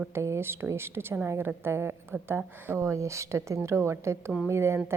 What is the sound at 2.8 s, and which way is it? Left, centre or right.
A woman's voice, right.